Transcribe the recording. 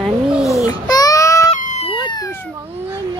Mami. What?